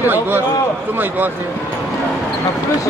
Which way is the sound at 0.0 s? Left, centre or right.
Right.